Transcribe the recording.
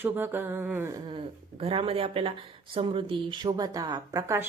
घरामध्ये आपल्याला समृद्धी, शोभता, प्रकाश.